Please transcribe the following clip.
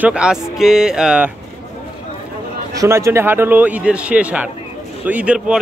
দর্শক, আজকে সোনাইচন্ডী হাট হলো ঈদের শেষ হাট। তো ঈদের পরে।